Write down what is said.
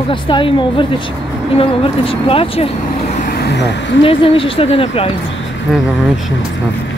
Ga stavimo u vrtić, imamo vrtić i plaće. Da. Ne znam više šta da napravimo. Ne znam više šta.